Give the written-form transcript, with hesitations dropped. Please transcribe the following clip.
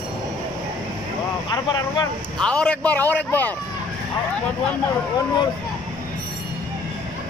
Arbar, arbar. Aur ek bar, aur ek bar. One more, one more.